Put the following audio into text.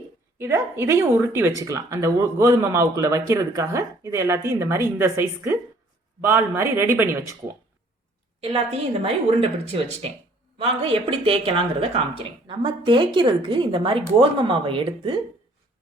இதையும் உருட்டி வச்சுக்கலாம். அந்த கோதுமை மாவுக்குள்ளே வைக்கிறதுக்காக இதை எல்லாத்தையும் இந்த மாதிரி இந்த சைஸ்க்கு பால் மாதிரி ரெடி பண்ணி வச்சுக்குவோம். எல்லாத்தையும் இந்த மாதிரி உருண்டை பிடிச்சி வச்சுட்டேன். வாங்க எப்படி தேய்க்கலாங்கிறத காமிக்கிறேன். நம்ம தேய்க்கிறதுக்கு இந்த மாதிரி கோதுமை மாவை எடுத்து